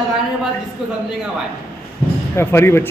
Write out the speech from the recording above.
लगाने के बाद जिसको समझेगा भाई। फरी बच्चे।